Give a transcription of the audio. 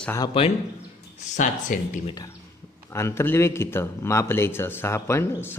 6.7 centimetre. अंतर लिहूया की इथं माप लिहायचं 6.